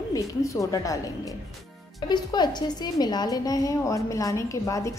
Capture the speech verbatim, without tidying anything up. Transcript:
Baking soda डालेंगे। अब इसको अच्छे से मिला लेना है और मिलाने के बाद एक